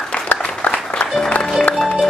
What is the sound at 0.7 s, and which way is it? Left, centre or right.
Music, left.